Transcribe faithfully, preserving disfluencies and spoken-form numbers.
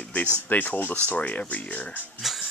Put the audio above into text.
They, they told the story every year.